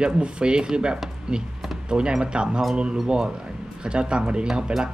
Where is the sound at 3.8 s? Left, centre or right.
Right.